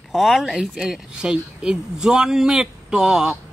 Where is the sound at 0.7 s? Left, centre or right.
Centre.